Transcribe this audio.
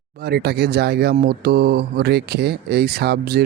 এবার এটাকে জায়গা মতো রেখে এই সাবজেক্ট।